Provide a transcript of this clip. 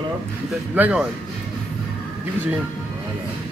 Like one. Give it to him.